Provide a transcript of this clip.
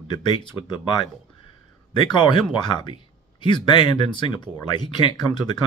Debates with the Bible. They call him Wahhabi. He's banned in Singapore. Like, he can't come to the country.